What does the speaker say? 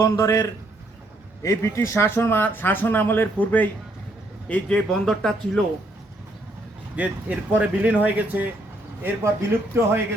বন্দরের এই ব্রিটিশ শাসন আমলের পূর্বেই এই যে বন্দরটা ছিল, যে এরপরে বিলীন হয়ে গেছে, এরপর বিলুপ্ত হয়ে গেছে।